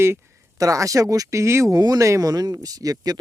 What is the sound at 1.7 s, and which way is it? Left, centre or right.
Speech, right.